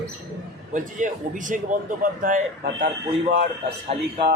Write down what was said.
বলছি যে অভিষেক বন্দ্যোপাধ্যায় বা তার পরিবার, তার শালিকা।